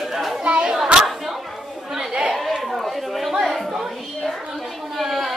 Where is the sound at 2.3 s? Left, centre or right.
Centre.